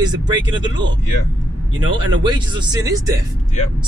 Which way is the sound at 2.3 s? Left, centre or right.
Centre.